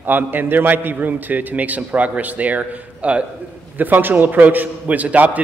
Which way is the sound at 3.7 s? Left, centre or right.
Right.